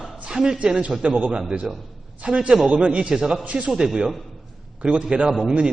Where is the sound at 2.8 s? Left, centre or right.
Right.